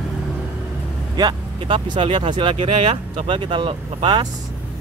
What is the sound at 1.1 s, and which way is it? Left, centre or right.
Speech, right.